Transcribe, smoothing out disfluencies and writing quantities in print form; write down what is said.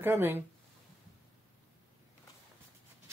Coming.